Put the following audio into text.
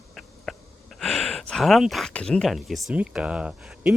사람 다 그런 거 아니겠습니까?